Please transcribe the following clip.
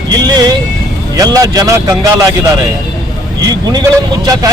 ಇಲ್ಲಿ ಎಲ್ಲ ಜನ ಕಂಗಾಲಾಗಿದ್ದಾರೆ. ಈ ಗುಣಿಗಳನ್ನು ಮುಚ್ಚಕ.